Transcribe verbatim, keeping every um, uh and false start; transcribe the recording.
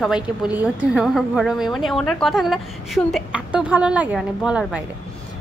সবাইকে বলি, ও তুমি আমার বড় মেয়ে, মানে ওনার কথাগুলো শুনতে এত ভালো লাগে, মানে বলার বাইরে।